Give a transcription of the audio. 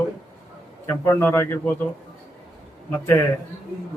ಕೆಂಪಣ್ಣವರಾಗಿರ್ಬೋದು, ಮತ್ತು.